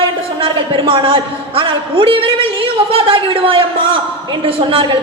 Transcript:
என்று சொன்னார்கள் பெருமானார். ஆனால் கூடிய விரைவில் நீயும் வஃபாத்தாகி விடுவாய் அம்மா என்று சொன்னார்கள்.